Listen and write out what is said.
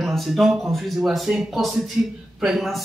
Don't confuse it. We are saying positive pregnancy.